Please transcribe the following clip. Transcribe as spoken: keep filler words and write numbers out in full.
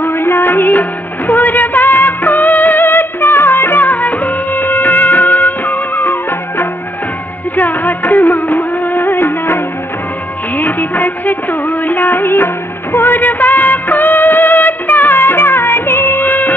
टोलाई पूर्वको ताराले, रातमा मलाई हेर्दछ टोलाई पूर्वको ताराले।